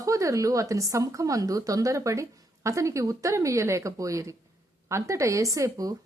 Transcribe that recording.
సహోదరులు అతని సముఖమందు తొందరపడి అతనికి ఉత్తరమియ్యలేకపోయిరి. అంతటా యోసేపు,